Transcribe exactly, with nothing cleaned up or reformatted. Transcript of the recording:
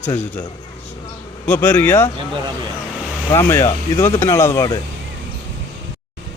செஞ்சுட்டார். உங்கள் பேருங்கய்யா? என் பேர் ராமையா. ராமையா. இது வந்து பதினாலாவது வார்டு.